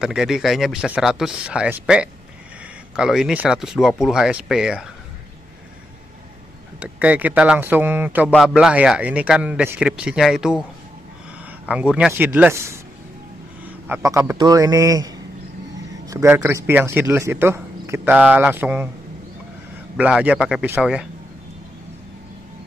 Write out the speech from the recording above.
Candy kayaknya bisa 100 HSP. Kalau ini 120 HSP ya. Oke, kita langsung coba belah ya. Ini kan deskripsinya itu anggurnya seedless. Apakah betul ini Sugar Crispy yang seedless itu? Kita langsung belah aja pakai pisau ya.